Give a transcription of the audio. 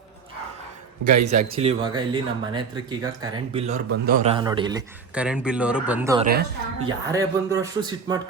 Guys, actually ಇವಾಗ ಇಲ್ಲಿ ನಮ್ಮ ಮನೆ ಹತ್ರಕ್ಕೆ ಈಗ ಕರೆಂಟ್ ಬಿಲ್ ಅವ್ರು ಬಂದವ್ರ ನೋಡಿ. ಇಲ್ಲಿ ಕರೆಂಟ್ ಬಿಲ್ ಅವರು ಬಂದವ್ರೆ. ಯಾರೇ ಬಂದರು ಅಷ್ಟು ಸಿಟ್.